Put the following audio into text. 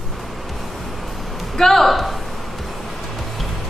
Go!